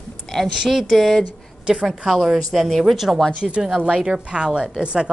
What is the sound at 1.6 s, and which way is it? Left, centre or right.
Speech, centre.